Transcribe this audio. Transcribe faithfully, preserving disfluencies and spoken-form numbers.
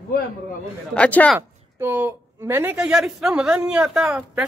वो है मुर्गा, वो मेरा। अच्छा, तो मैंने कहा यार इस तरह मजा नहीं आता।